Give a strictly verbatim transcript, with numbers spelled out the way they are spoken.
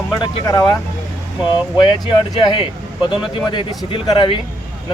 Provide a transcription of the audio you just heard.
शंभर टक्के करावा. म- वयाची अट जी आहे पदोन्नतीमध्ये ती शिथिल करावी.